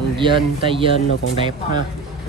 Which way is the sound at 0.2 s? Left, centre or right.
Centre.